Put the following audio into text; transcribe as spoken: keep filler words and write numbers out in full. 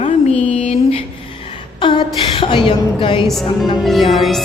Namin. At ayan guys ang nangyari.